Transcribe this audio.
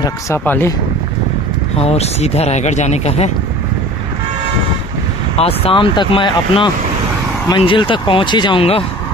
रक्सापाली और सीधा रायगढ़ जाने का है। आज शाम तक मैं अपना मंजिल तक पहुंच ही जाऊंगा।